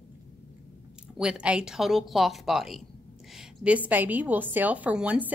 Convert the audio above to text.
With a total cloth body. This baby will sell for